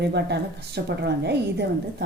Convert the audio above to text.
குறைபாட்டால் கஷ்டப்படுறவங்க இதை வந்து.